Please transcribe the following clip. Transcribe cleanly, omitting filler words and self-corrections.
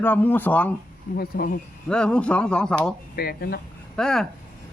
ว่าหมู่สอง หมู่สอง เออหมู่สองสองเสา แปลกกันเนาะ เออ